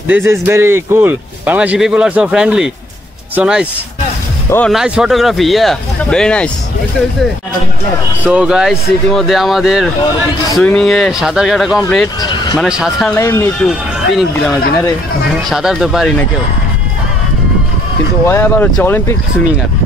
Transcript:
This is very cool. Bangladeshi people are so friendly, so nice. Oh, nice photography, yeah, very nice. So guys, ইতিমধ্যে আমাদের সুইমিংয়ে সাঁতার কাটা complete. মানে সাঁতার না, এমনি একটু পিকনিক দিলাম আর কি। না রে, সাঁতার তো পারি না কেউ, কিন্তু ওই আবার হচ্ছে অলিম্পিক সুইমিং। আর।